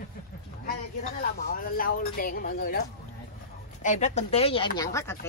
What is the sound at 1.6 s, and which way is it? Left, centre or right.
Speech, left.